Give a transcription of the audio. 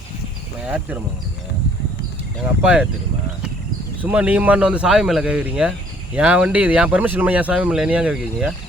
நான் யார் தெரியுமா உங்களுக்கு? எங்கள் அப்பா யார் தெரியுமா? சும்மா நீங்கள் மாட்டு வந்து சாவி மேலே கேட்குறீங்க. என் வண்டி இது, என் பர்மிஷன் இல்லாமல் என் சாவி மேலே நீ ஏன் கேட்குறீங்க?